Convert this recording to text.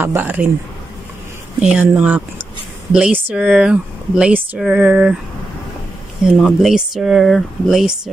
Haba rin. Ayan, mga blazer, blazer. Ayan, mga blazer, blazer.